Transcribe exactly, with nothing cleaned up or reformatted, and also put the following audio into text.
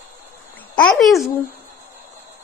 Я вижу.